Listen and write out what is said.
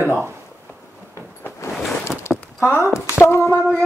んの？は？下の名前も言え。